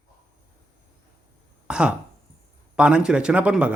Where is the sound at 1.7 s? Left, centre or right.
Centre.